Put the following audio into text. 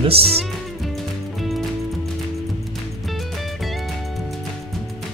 This.